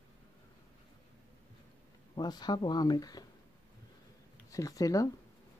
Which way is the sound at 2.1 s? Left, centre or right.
Centre.